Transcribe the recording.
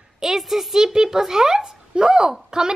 Is to see people's heads? No. Comment.